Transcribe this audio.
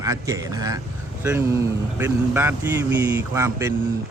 อาเจนะฮะซึ่งเป็นบ้านที่มีความเป็น